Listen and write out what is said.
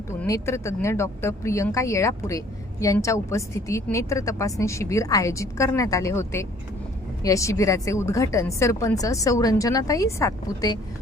नेत्रतज्ञ doctor Priyanka Yelapure यांच्या उपस्थितीत नेत्र तपासणी शिबिर आयोजित करण्यात आले होते. या शिबिराचे उद्घाटन सरपंच सौ रंजनाताई सातपुते.